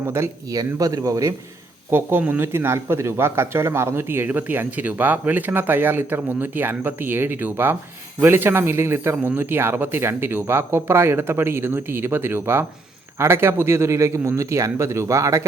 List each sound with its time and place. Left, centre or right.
0.0 s speech: right
0.5 s speech: right
1.9 s speech: right
4.3 s speech: right
9.2 s speech: right